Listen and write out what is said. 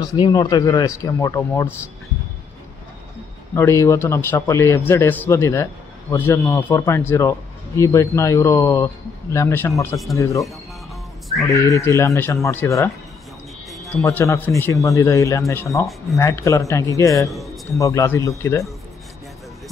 ನೀವು ನೋಡ್ತಾ ಇದ್ದೀರಾ SK Moto modes. ನೋಡಿ, ಇವತ್ತು ನಮ್ಮ ಶಾಪಲ್ಲಿ FZS ಬಂದಿದೆ, ವರ್ಷನ್ 4.0. ಈ ಬೈಕ್ನ ಇವರು ಲ್ಯಾಮಿನೇಷನ್ ಮಾಡ್ಸೋಕ್ಕೆ ಬಂದಿದ್ದರು. ನೋಡಿ, ಈ ರೀತಿ ಲ್ಯಾಮಿನೇಷನ್ ಮಾಡಿಸಿದ್ದಾರೆ. ತುಂಬ ಚೆನ್ನಾಗಿ ಫಿನಿಶಿಂಗ್ ಬಂದಿದೆ ಈ ಲ್ಯಾಮಿನೇಷನು. ಮ್ಯಾಟ್ ಕಲರ್ ಟ್ಯಾಂಕಿಗೆ ತುಂಬ ಗ್ಲಾಸಿ ಲುಕ್ ಇದೆ.